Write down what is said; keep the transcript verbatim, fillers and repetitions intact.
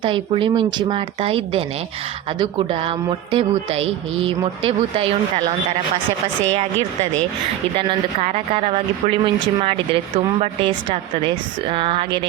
ಬೂತಾಯಿ ಪುಳಿ ಮುಂಚಿ ಮಾಡ್ತಾ ಇದ್ದೇನೆ. ಅದು ಕೂಡ ಮೊಟ್ಟೆ ಬೂತಾಯಿ. ಈ ಮೊಟ್ಟೆ ಬೂತಾಯಿ ಉಂಟಲ್ಲ, ಒಂಥರ ಪಸೆ ಪಸೆಯಾಗಿರ್ತದೆ. ಇದನ್ನೊಂದು ಖಾರ ಖಾರವಾಗಿ ಪುಳಿ ಮುಂಚಿ ಮಾಡಿದರೆ ತುಂಬ ಟೇಸ್ಟ್ ಆಗ್ತದೆ. ಹಾಗೆಯೇ.